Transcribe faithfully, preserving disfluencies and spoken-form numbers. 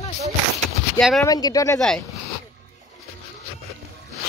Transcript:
Cameramen কেতিয়াও নাযায়।